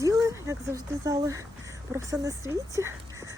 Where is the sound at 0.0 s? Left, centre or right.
Centre.